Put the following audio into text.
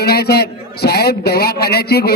नाही साहेब. साहेब, दवाखान्याची.